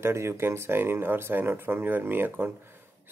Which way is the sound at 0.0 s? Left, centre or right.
Right.